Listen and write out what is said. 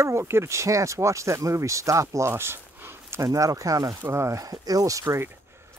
Ever get a chance, watch that movie Stop Loss, and that'll kind of illustrate